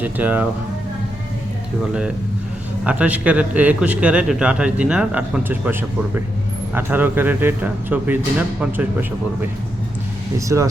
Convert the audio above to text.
যেটা কি বলে 28 ক্যারেট, 21 ক্যারেট, এটা 28 দিনার 8 50 পয়সা পড়বে। 18 ক্যারেট এটা 24 দিনার 50 পয়সা পড়বে। এই ছিল।